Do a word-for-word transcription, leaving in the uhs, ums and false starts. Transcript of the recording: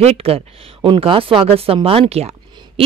भेंट कर उनका स्वागत सम्मान किया।